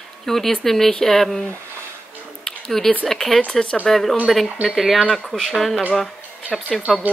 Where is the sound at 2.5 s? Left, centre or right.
Centre.